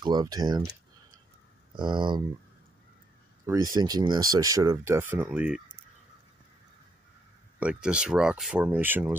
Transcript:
Gloved hand. Rethinking this, I should have definitely, like, this rock formation was